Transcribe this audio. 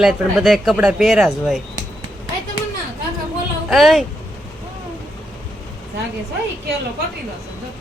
પણ બધા કપડા પહેરા જ હોય. એય. જાગે છે, ઈ કેલો કટીલો છે જો.